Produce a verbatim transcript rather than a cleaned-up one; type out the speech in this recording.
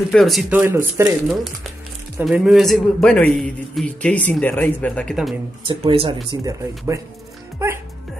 El peorcito de los tres, ¿no? También me hubiese... Bueno, y, y qué, y Cinderace, ¿verdad? Que también se puede salir Cinderace. Bueno, bueno.